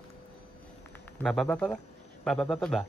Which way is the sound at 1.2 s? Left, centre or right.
Centre.